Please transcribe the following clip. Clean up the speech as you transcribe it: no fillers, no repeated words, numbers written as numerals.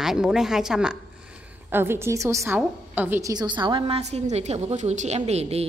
Mẫu này 200 ạ. Ở vị trí số 6, ở vị trí số 6 em xin giới thiệu với cô chú anh chị em để.